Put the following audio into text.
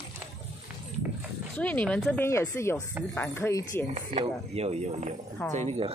所以你们这边也是有石板可以捡石的。有，在那个。